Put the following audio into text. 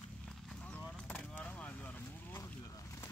శుక్రవారం, శనివారం, ఆదివారం 3 రోజులు ఉంది కదా.